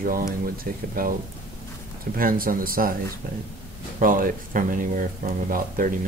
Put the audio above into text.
Drawing would take about, depends on the size, but probably from anywhere from about 30